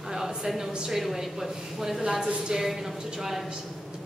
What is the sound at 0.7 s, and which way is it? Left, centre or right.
A woman's voice, centre.